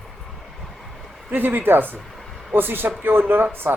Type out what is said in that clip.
পৃথিবীতে আছে। ওসি সাহেবকে অন্যরা স্যার।